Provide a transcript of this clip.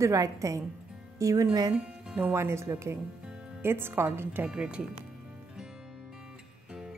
The right thing, even when no one is looking. It's called integrity.